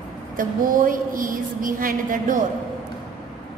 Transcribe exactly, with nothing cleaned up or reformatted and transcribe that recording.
The boy is behind the door.